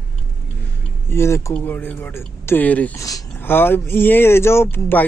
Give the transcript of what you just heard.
ये देखो गाड़ी गाड़ी तेरी। हाँ ये जो भाई।